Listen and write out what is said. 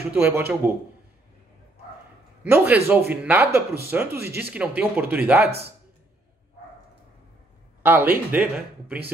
Chuta o rebote ao gol. Não resolve nada para o Santos e diz que não tem oportunidades. Além de, né, o principal.